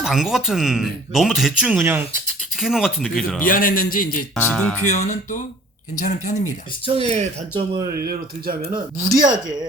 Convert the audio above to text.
반 것 같은 너무 대충 그냥 틱틱틱 해놓은 것 같은 느낌이 들어요. 미안했는지 이제 지붕 표현은 또 괜찮은 편입니다. 시청의 단점을 일례로 들자면은 무리하게.